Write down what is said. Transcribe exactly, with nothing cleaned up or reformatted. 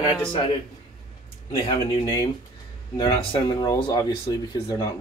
And I decided they have a new name. And they're not cinnamon rolls, obviously, because they're not.